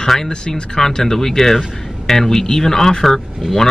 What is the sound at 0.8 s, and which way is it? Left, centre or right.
Speech, centre.